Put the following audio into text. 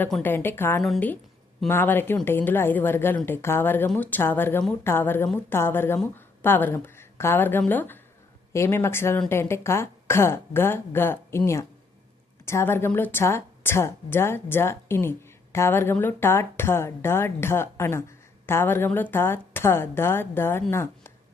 ఉంటాయంటే కా నుండి మా వరకు ఉంటాయి. ఇందులో 5 వర్గాలు ఉంటాయి. కా వర్గము, చా వర్గము, టా వర్గము, తా వర్గము, పా వర్గం. కా వర్గంలో ఏమేమి అక్షరాలు ఉంటాయంటే క, ఖ, గ, గ, ఇన్య. చా వర్గంలో చ, ఛ, జ, జ, ఇని. టా వర్గంలో టా, ఠ, డ, ఢ, అణ. తా వర్గంలో త, థ, the, the, న.